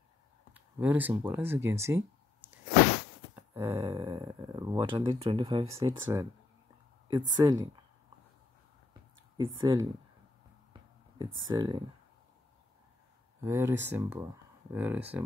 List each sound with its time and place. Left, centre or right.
0.5 s speech: centre
3.3 s a sound: centre
3.8 s speech: centre
9.6 s speech: centre
11.4 s speech: centre
13.5 s speech: centre